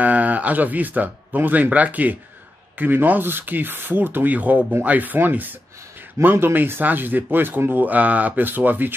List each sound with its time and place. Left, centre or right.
0.0 s speech: right